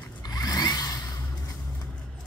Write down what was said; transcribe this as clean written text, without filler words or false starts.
(no speech)